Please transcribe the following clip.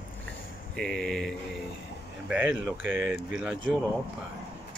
E è bello che è il Villaggio Europa.